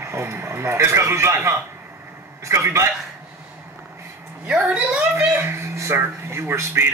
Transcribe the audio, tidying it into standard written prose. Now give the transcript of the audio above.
I'm not. It's because we black, huh? It's because we black? You already laughing? Sir, you were speeding.